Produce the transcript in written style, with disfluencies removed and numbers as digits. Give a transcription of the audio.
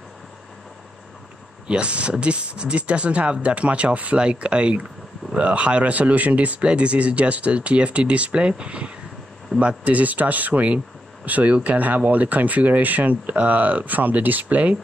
Yes, this doesn't have that much of like a high resolution display. This is just a TFT display, but this is touch screen, so you can have all the configuration from the display.